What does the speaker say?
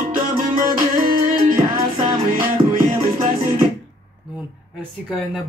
Будто бы модель, я самый охуенный в классе. Ну, он, рассекая на.